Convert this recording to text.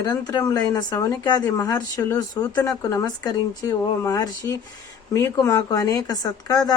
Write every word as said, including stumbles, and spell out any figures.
నిరంతరములైన శౌనకాది మహర్షులు సూతునకు నమస్కరించి, ఓ మహర్షి, మీకు మాకు అనేక సత్కాద.